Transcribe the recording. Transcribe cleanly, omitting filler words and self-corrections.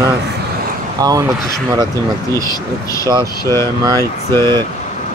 Nas, a onda ćeš morat imati i čaše, majice.